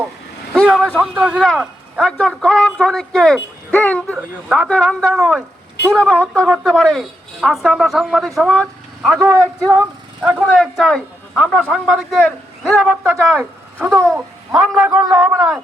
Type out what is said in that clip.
কিভাবে সন্ত্রাসীরা একজন কলম সৈনিককে দিন রাতের আন্ধার নয় কিভাবে হত্যা করতে পারে? আজকে আমরা সাংবাদিক সমাজ আগেও এক ছিলাম, এখনো এক চাই। আমরা সাংবাদিকদের নিরাপত্তা চাই। শুধু মামলা করলে হবে না।